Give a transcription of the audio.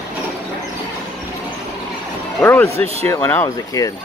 Where was this shit when I was a kid?